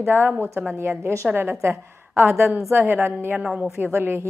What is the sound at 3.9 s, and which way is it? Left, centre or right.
Speech, right.